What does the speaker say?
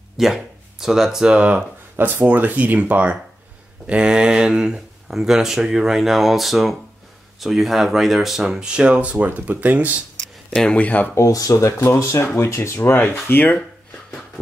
Yeah, so that's for the heating part. And I'm gonna show you right now also. So you have right there some shelves where to put things. And we have also the closet, which is right here.